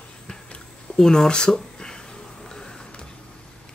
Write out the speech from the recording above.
Un orso.